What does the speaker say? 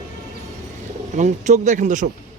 এবং চোখ দেখেন দর্শক।